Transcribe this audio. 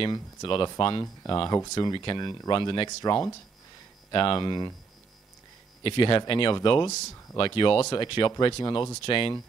It's a lot of fun. I hope soon we can run the next round. If you have any of those, like you're also actually operating on GnosisChain,